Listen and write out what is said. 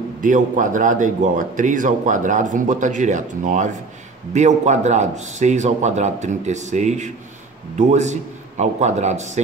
D ao quadrado é igual a 3 ao quadrado, vamos botar direto, 9. B ao quadrado, 6 ao quadrado, 36. 12 ao quadrado,